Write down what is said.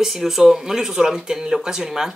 Questi li uso, non li uso solamente nelle occasioni, ma anche